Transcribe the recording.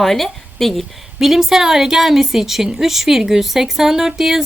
Hali değil. Bilimsel hale gelmesi için 3,84 diye.